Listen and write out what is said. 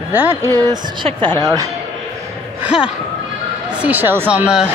That is, check that out. Ha! Seashells on the